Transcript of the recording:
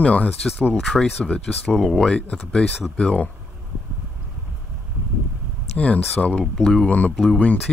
Female has just a little trace of it, just a little white at the base of the bill. And saw a little blue on the Bluewing